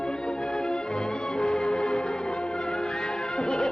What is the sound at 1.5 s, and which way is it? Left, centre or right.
Music, left.